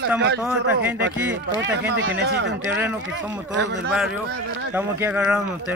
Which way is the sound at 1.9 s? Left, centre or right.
Right.